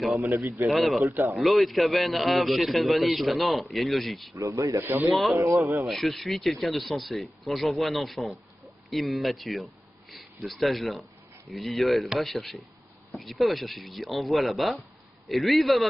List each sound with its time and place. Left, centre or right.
0.2 s a man's voice: right
0.7 s a man's voice: centre
4.4 s speech: right
5.1 s a man's voice: centre